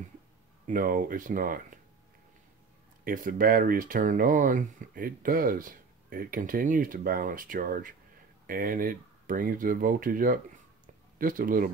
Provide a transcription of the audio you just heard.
No, it's not. If the battery is turned on, it does. It continues to balance charge, and it brings the voltage up just a little.